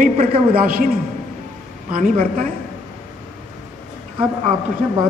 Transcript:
प्रकार उदासीनी, पानी भरता है। अब आपस में बात।